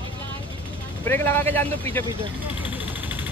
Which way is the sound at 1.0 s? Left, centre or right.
Centre.